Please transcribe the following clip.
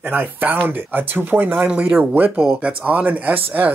And I found it. A 2.9 liter Whipple that's on an SS.